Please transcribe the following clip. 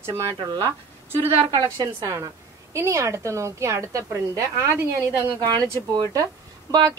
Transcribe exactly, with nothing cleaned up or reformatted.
മെച്ചമായിട്ടുള്ള churidar collections ആണ്. ഇനി അടുത്ത നോക്കി അടുത്ത പ്രിന്റ്. ആദ്യം ഞാൻ ഇതങ്ങ് കാണിച്ചു പോയിട്ട് ബാക്കി.